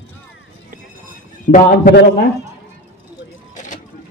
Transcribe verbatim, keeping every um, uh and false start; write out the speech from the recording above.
दा आम सेटेरोग में।